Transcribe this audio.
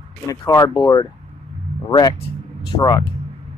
In a cardboard wrecked truck.